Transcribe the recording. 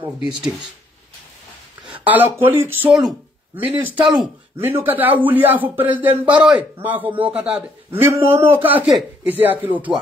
Of these things. A la colleaguesolu, ministalu, minnu ka taa wuliyaa fo President Barrow ye, m maŋ a fo moo ka taa de. Niŋ moo wo moo ka a ke, i si hakiloo tu a la.